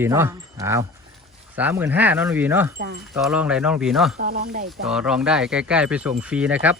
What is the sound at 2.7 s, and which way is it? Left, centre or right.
Speech, right.